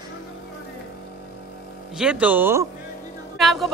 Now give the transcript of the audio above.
ये दो। मैं आपको।